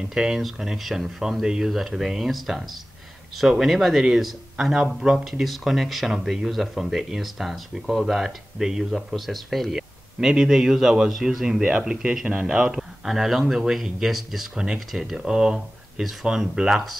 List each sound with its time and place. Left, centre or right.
0.1 s speech: centre
10.3 s speech: centre
13.0 s speech: centre
15.1 s speech: centre
16.0 s speech: centre